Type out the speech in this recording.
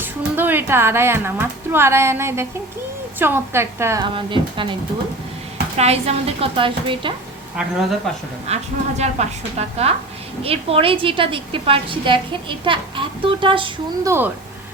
সুন্দর এটা 2.5 আনা, মাত্র 2.5 আনায় দেখেন কি চমৎকার একটা আমাদের কানের দুল। প্রাইস আমাদের কত আসবে এটা? 18,500 টাকা। 18,500 টাকা। এরপরে যেটা দেখতে পাচ্ছি দেখেন, এটা এতটা সুন্দর।